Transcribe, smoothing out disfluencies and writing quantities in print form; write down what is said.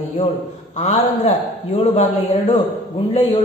7. 6 ಅಂದ್ರೆ 7 ಭಾಗಲೆ 2 ಗುಂಡ್ಲೆ 7.